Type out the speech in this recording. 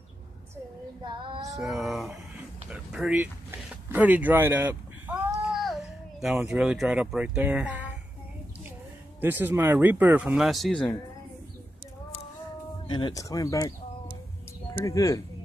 So they're pretty dried up. That one's really dried up right there. This is my Reaper from last season, and it's coming back pretty good.